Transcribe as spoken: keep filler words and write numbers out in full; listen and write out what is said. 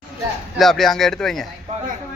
இல்லை, அப்படியே அங்கே எடுத்து வைங்க.